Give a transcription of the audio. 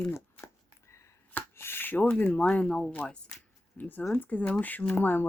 Що він має на увазі? Зеленський заявив, що ми маємо.